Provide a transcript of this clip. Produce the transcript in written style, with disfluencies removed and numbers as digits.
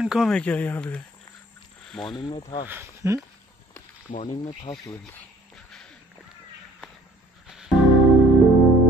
कम है क्या यहाँ पे? मॉर्निंग में था। मॉर्निंग में था स्टूडेंट।